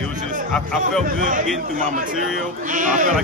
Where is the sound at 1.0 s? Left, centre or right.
Right.